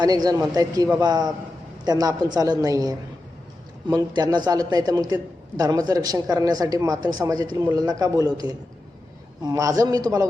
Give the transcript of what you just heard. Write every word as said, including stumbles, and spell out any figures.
अनेक जण म्हणतायत की बाबा त्यांना आपण चालत नाही आहे. मग त्यांना चालत नाही तर मग ते धर्माचं रक्षण करण्यासाठी मातंग समाजातील मुलांना का बोलवतील? माझं मी तुम्हाला.